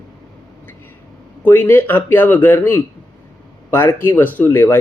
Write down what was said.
કોઈને આપ્યા વગરની પારકી વસ્તુ લેવાય.